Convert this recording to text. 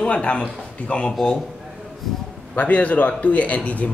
တော့ဒါဒီကောင်မပေါ်ဘူး။ဘာဖြစ်လဲဆိုတော့သူ့ရဲ့ antigen။